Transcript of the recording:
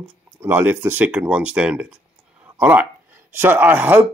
And I left the second one standard. All right. So I hope